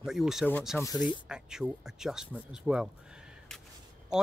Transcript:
But you also want some for the actual adjustment as well. I